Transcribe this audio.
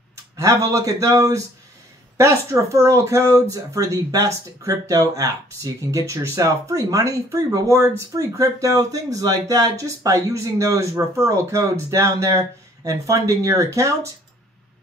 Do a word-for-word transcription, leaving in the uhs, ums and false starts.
Have a look at those. Best referral codes for the best crypto apps. You can get yourself free money, free rewards, free crypto, things like that, just by using those referral codes down there and funding your account.